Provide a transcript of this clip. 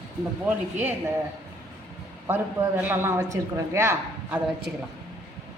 இந்த போலிக்கு இந்த பருப்பு வெல்லம்லாம் வச்சுருக்குறோம் இல்லையா, அதை வச்சுக்கலாம்.